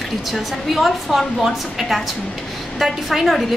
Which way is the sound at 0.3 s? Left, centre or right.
Centre.